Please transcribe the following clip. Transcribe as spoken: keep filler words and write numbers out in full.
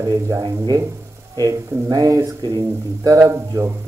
चले जाएंगे एक नए स्क्रीन की तरफ जो।